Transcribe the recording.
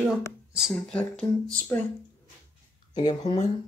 Disinfectant spray. I give home.